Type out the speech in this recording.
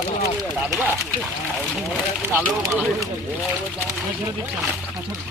কালো।